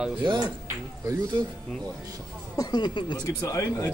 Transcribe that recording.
Ja? Bei YouTube? Oh, Scheiße. Was gibst du ein?